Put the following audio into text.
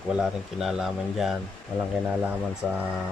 Wala rin kinalaman dyan. Walang kinalaman sa